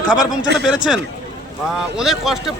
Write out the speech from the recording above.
খাবার পৌঁছাতে পেরেছেন? অনেক কষ্টে।